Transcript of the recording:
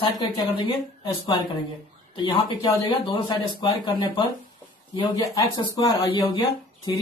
Side का क्या कर देंगे, स्क्वायर करेंगे। तो यहाँ पे क्या हो जाएगा, दोनों साइड स्क्वायर करने पर ये हो गया एक्स स्क्वायर और ये हो गया 3।